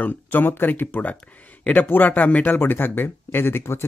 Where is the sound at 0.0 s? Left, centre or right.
Left.